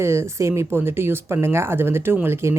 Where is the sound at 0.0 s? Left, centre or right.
Right.